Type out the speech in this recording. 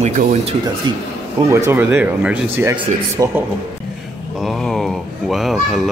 We go into the deep. Oh, what's over there? Emergency exits. Oh, wow. Hello.